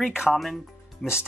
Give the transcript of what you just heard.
Three common mistakes.